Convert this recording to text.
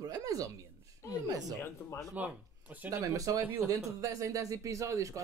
É mais ou menos. É mais ou menos. Mano, a cena Tá bem, mas só é violento de 10 em 10 episódios.